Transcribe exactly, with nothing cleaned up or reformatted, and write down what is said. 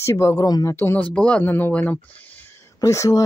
Спасибо огромное. А то у нас была одна новая, нам присылали.